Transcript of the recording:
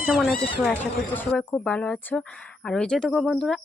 কেমন আছে সবাই? আশা করছি সবাই খুব ভালো আছো। আর ওই যে দেখো বন্ধুরা,